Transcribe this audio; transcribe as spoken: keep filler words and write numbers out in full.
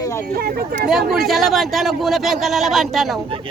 మేము గుడిసెల పంటాను, గూనె పెంకల పంటాను.